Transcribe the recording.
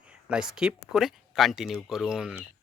না স্কিপ করে কন্টিনিউ করুন।